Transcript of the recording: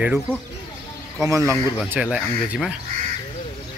भेडुको common लङ्गुर भन्छ यसलाई अङ्ग्रेजीमा।